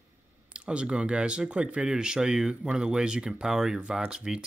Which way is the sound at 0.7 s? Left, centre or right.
Right.